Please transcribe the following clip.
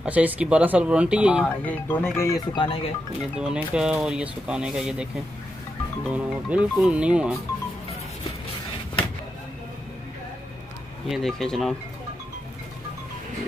अच्छा, इसकी 12 साल वारंटी है। हाँ, ये धोने के, ये सुखाने के, ये धोने का और ये सुखाने का। ये देखें दोनों बिल्कुल न्यू है। ये देखें जनाब।